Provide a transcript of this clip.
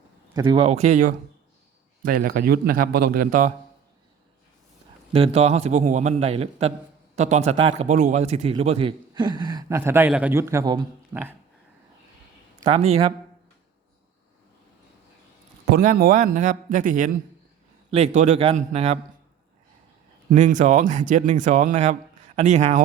ก็ถือว่าโอเคอยู่ ได้แล้วก็หยุดนะครับบ่ต้องเดินต่อ เดินต่อเฮาสิบ่ฮู้ว่ามันได้หรือแต่ตอนสตาร์ทก็บ่รู้ว่าสิถูกหรือบ่ถูก นะถ้าได้แล้วก็หยุดครับผมนะ ตามนี้ครับ ผลงานเมื่อวานนะครับอย่างที่เห็นเลขตัวเดียวกันนะครับ12 712นะครับ อันนี้56